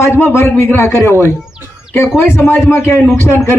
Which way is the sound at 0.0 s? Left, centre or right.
Left.